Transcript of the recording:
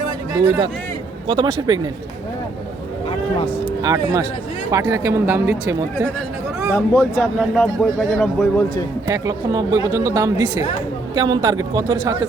দুই দাঁত। কত মাসের প্রেগনেন্ট? 8 মাস। 8 মাস। পাটিরা কেমন দাম দিচ্ছে মধ্যে? দাম বলছে আপনার 90, 95 বলছে। 1,90,000 পর্যন্ত দাম দিছে। কেমন টার্গেট, কত ছাড়তে?